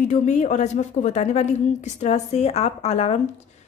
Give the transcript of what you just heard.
Video में। और आज मैं आपको बताने वाली हूँ किस तरह से आप अलार्म